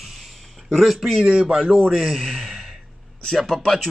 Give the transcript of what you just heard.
Respire, valore, se apapache.